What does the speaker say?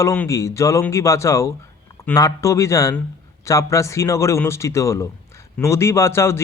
জলঙ্গি বাঁচাও নাট্য অভিযান চাপড়া শ্রীনগরে অনুষ্ঠিত হলো। নদী বাঁচাও।